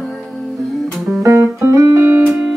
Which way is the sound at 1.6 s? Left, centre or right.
Right.